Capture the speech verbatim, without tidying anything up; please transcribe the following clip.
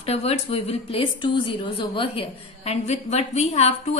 Afterwards we will place two zeros over here, and with what we have to